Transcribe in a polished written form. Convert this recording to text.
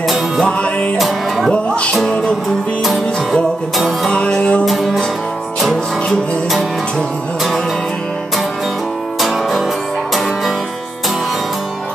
And wine, watching old movies, walking for miles, just killing time.